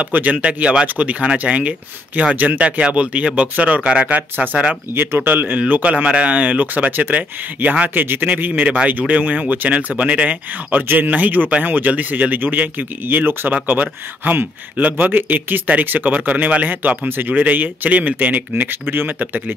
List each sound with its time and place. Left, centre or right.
0.0 s speech: right
4.9 s speech: right
7.9 s speech: right